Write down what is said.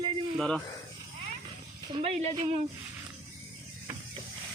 ধরো। দিমু।